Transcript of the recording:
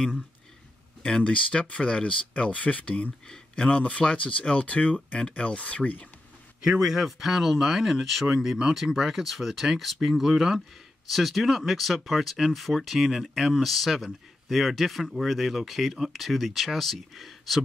And the step for that is L15. And on the flats, it's L2 and L3. Here we have panel 9, and it's showing the mounting brackets for the tanks being glued on. It says, do not mix up parts N14 and M7. They are different where they locate to the chassis. So